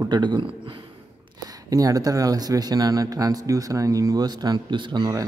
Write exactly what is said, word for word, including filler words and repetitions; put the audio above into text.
എടുക്കുന്നു. ഇനി അടുത്ത ക്ലാസിഫിക്കേഷനാണ് transducer and inverse transducer എന്ന് പറയുന്നത്.